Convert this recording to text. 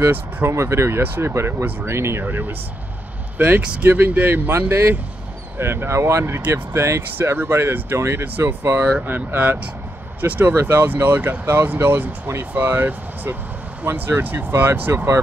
This promo video yesterday, but it was raining out. It was Thanksgiving Day Monday, and I wanted to give thanks to everybody that's donated so far. I'm at just over $1,000, got $1,000.25, so 1025 so far.